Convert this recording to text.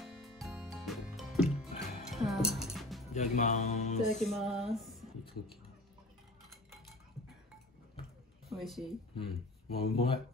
いただきます。いただきます。美味しい。うん。うまい。